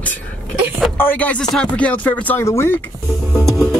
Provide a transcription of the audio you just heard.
Okay. All right, guys, it's time for Kayla's favorite song of the week.